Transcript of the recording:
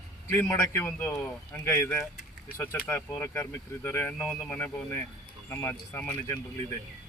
Clean ಮಾಡೋಕ್ಕೆ ಒಂದು ಅಂಗ ಇದೆ, ಈ ಸ್ವಚ್ಛತಾ ಪೌರ ಕಾರ್ಮಿಕರಿದ್ದಾರೆ ಅನ್ನೋ ಒಂದು ಮನೋಭಾವನೆ ನಮ್ಮ ಸಾಮಾನ್ಯ ಜನರಲ್ಲಿದೆ.